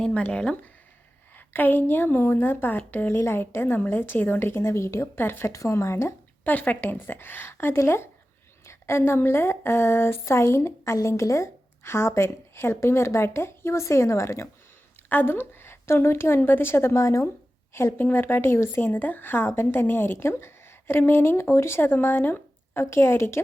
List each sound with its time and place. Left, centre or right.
0.0 s speech: centre
1.4 s speech: left
5.1 s speech: left
5.5 s speech: left
6.4 s a woman's voice: left
15.1 s speech: left